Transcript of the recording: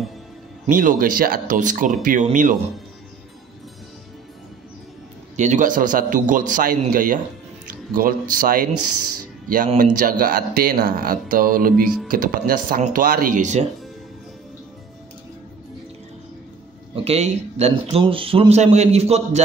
Milo guys ya, atau Scorpio Milo. Dia juga salah satu gold sign guys ya. Gold signs yang menjaga Athena, atau lebih ketepatnya sanctuary guys ya. Oke, dan sebelum saya main gift code,